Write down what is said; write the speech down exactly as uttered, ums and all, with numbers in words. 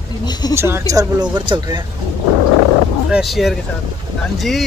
चार चार ब्लॉगर चल रहे हैं फ्रेश एयर के साथ। हाँ जी।